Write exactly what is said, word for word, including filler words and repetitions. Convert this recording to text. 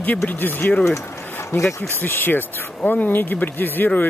Гибридизирует никаких существ. Он не гибридизирует.